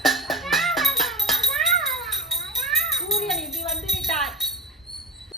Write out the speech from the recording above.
சூரியன் இப்படி வந்து விட்டார்.